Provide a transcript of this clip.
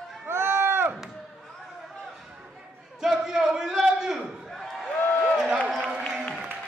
Oh! Tokyo, we love you. And I want to be.